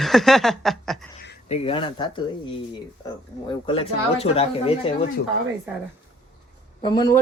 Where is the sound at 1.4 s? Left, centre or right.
Centre.